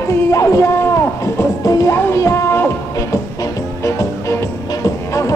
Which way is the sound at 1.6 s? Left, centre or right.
Left.